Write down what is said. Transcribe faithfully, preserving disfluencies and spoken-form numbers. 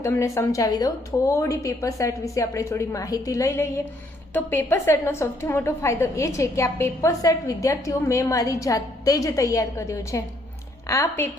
તમને સમજાવી દઉં. થોડી પેપર સેટ વિશે આપણે થોડી માહિતી લઈ લઈએ. તો પેપર સેટનો સૌથી મોટો ફાયદો એ છે કે આ પેપર સેટ, વિદ્યાર્થીઓ, મેં મારી જાતે જ તૈયાર કર્યો છે. આ પેપર.